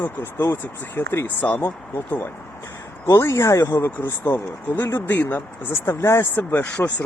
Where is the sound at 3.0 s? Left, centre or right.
Left.